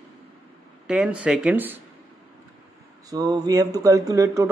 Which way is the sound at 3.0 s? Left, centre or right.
Centre.